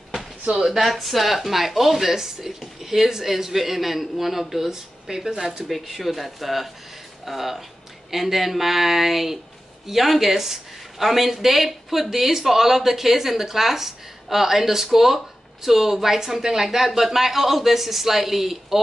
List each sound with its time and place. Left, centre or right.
0.7 s speech: centre
5.7 s speech: centre